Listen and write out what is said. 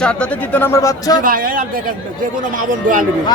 চার দাঁতে দ্বিতীয় নম্বর বাচ্চা। ভাই, আর দেখেন যে কোনো মা বোন দোয়া নেবে।